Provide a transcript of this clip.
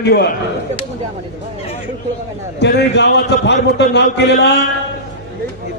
त्याने गावाचं फार मोठं नाव केलेलं आहे.